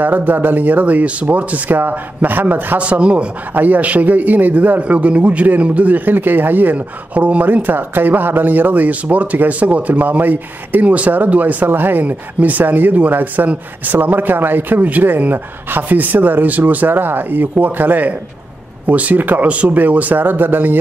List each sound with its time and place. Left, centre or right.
0.0 s a man's voice: right
2.8 s a man's voice: right
3.5 s a man's voice: right
19.4 s a man's voice: right
19.7 s a man's voice: right